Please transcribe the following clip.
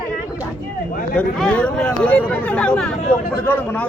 சரி, நேர்மையா நடக்கிற போலீஸ். இப்படி கேளுங்க. நான்.